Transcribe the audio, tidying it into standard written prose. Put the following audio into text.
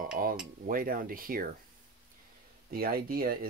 All the way down to here. The idea